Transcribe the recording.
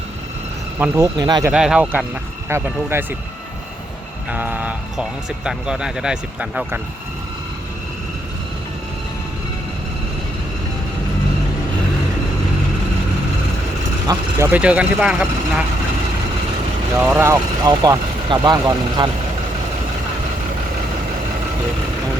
บรรทุกนี่น่าจะได้เท่ากันนะ ถ้าบรรทุกได้10ของ10ตันก็น่าจะได้10ตันเท่ากัน เอาเดี๋ยวไปเจอกันที่บ้านครับนะฮะ เดี๋ยวเราเอาก่อนกลับบ้านก่อนหนึ่งคัน โอเค